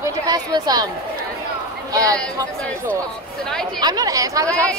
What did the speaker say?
Winterfest was tops and shorts. I'm not anti the tops.